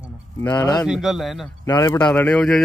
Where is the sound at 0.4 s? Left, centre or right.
Centre.